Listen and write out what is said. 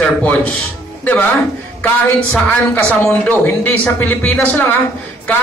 Sir Podge. Di ba? Kahit saan ka sa mundo, hindi sa Pilipinas lang ha.